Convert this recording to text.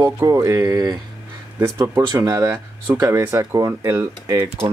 Poco desproporcionada su cabeza con